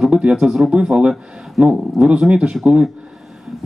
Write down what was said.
Зробити. Я це зробив, але, ну, ви розумієте, що коли